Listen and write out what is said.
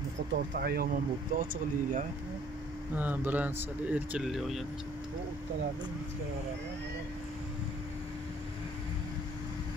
Qator tagi yomon bo'libdi, ochiqligiga. Ha, birinchisi erkinlik olgani ketdi. Bu o'rtalarida ingichka yoqlari.